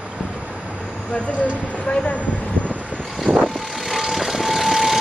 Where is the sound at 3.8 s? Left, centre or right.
Centre.